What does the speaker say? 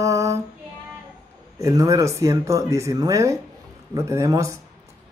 El número 119 lo tenemos.